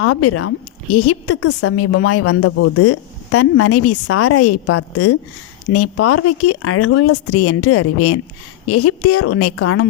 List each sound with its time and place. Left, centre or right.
0.0 s a woman's voice: left